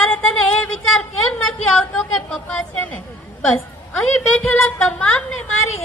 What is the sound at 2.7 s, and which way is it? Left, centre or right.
A woman's voice, centre.